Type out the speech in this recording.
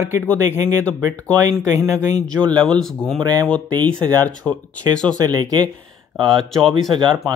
Market को देखेंगे तो बिटकॉइन कहीं ना कहीं जो लेवल्स घूम रहे हैं वो 23,600 से लेके 24,500।